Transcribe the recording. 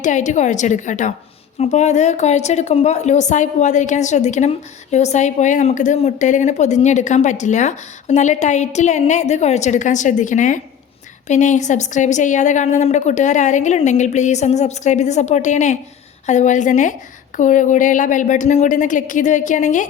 ആയിട്ട് കുഴച്ചെടുക്കുക കേട്ടോ. അപ്പോൾ അത് കുഴച്ചെടുക്കുമ്പോൾ ലൂസായി പോവാതിരിക്കാൻ ശ്രദ്ധിക്കണം. ലൂസായി പോയാൽ നമുക്കിത് മുട്ടയിൽ ഇങ്ങനെ പൊതിഞ്ഞെടുക്കാൻ പറ്റില്ല. അപ്പോൾ നല്ല ടൈറ്റിൽ തന്നെ ഇത് കുഴച്ചെടുക്കാൻ ശ്രദ്ധിക്കണേ. പിന്നെ സബ്സ്ക്രൈബ് ചെയ്യാതെ കാണുന്ന നമ്മുടെ കൂട്ടുകാർ ആരെങ്കിലും ഉണ്ടെങ്കിൽ പ്ലീസ് ഒന്ന് സബ്സ്ക്രൈബ് ചെയ്ത് സപ്പോർട്ട് ചെയ്യണേ. അതുപോലെ തന്നെ കൂടെയുള്ള ബെൽ ബട്ടണും കൂടി ഒന്ന് ക്ലിക്ക് ചെയ്ത് വെക്കുകയാണെങ്കിൽ.